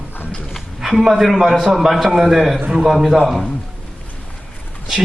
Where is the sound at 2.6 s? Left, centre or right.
Right.